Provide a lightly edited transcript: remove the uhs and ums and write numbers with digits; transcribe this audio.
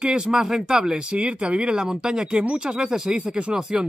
¿Qué es más rentable? Si irte a vivir en la montaña, que muchas veces se dice que es una opción